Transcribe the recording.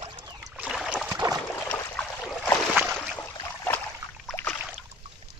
(no speech)